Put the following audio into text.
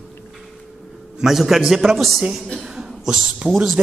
Mas eu quero dizer para você, os puros.